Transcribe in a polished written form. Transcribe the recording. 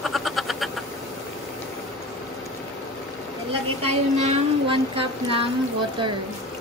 Lagay tayo ng 1 cup ng water.